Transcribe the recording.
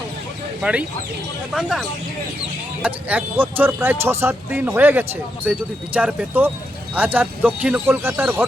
বাড়ি? বান্দান। আজ এক বছর প্রায় 6-7 দিন হয়ে গেছে, সে যদি বিচার পেত আজ আর দক্ষিণ কলকাতার।